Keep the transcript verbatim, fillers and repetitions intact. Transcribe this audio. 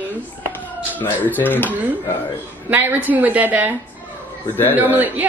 Night routine? Mm-hmm. Alright. Night routine with Dada. With Dada? Normally, yeah.